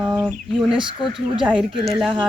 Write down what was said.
UNESCO through जाहीर केलेला हा.